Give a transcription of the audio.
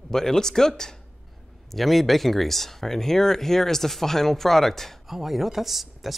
But it looks cooked. Yummy bacon grease. All right, and here is the final product. Oh, wow, you know what? That's